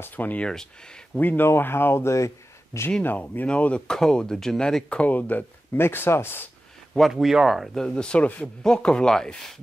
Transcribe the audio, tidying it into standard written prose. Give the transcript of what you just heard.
20 years. We know how the genome, you know, the code, the genetic code that makes us what we are, the sort of book of life.